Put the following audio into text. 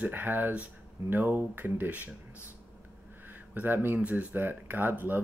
It has no conditions. What that means is that God loves